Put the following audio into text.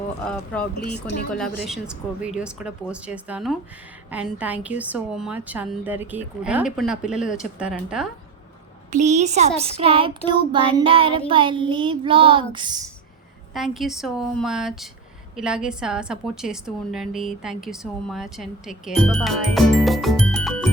Probably కొన్ని collaborations videos కూడా post చేస్తాను. And thank you so much అందరికీ కూడా. అండ్ ఇప్పుడు నా పిల్లలు ఏదో చెప్తారంట. Please subscribe to Bandarapalli Vlogs. Thank you so much. ఇలాగే సపోర్ట్ చేస్తూ ఉండండి. Thank you so much and take care. Bye.